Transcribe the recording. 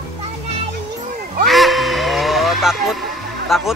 Oh, takut.